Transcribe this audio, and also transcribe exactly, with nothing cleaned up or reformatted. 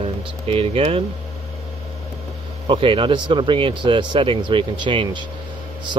And eight again. Okay, now this is gonna bring you into the settings where you can change. So